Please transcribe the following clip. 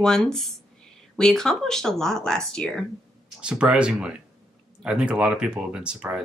Ones. We accomplished a lot last year. Surprisingly. I think a lot of people have been surprised.